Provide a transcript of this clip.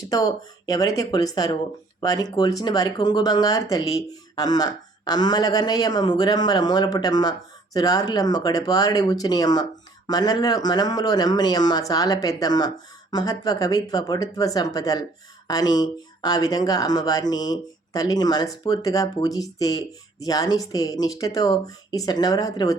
నిష్ఠతో ఎవరైతే కొలుస్తారో వారిని కొలిచిన వారి కొంగు బంగారు తల్లి అమ్మ. అమ్మల గనయ్యమ్మ ముగురమ్మల మూలపుటమ్మ సురారులమ్మ కడపారడి ఊచినయమ్మ మనమ్ములో నమ్మినయమ్మ చాలా పెద్దమ్మ మహత్వ కవిత్వ పటుత్వ సంపదల్ అని ఆ విధంగా అమ్మవారిని తల్లిని మనస్ఫూర్తిగా పూజిస్తే, ధ్యానిస్తే, నిష్ఠతో ఈ శరన్నవరాత్రి.